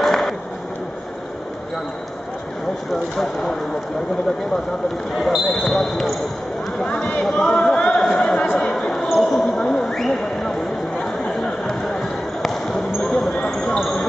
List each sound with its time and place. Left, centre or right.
0.0 s a sound: centre
2.9 s speech: centre
5.1 s speech: centre
6.8 s speech: centre
7.3 s chatter: centre
8.5 s basketball bounce: centre